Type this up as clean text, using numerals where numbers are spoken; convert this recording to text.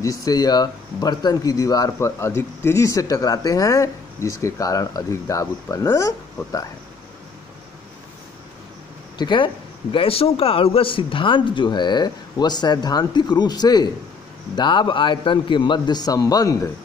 जिससे यह बर्तन की दीवार पर अधिक तेजी से टकराते हैं, जिसके कारण अधिक दाब उत्पन्न होता है। ठीक है, गैसों का अणुगत सिद्धांत जो है वह सैद्धांतिक रूप से दाब आयतन के मध्य संबंध।